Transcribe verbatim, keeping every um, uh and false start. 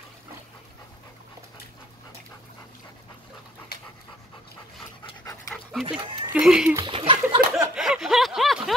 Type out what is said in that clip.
He's like...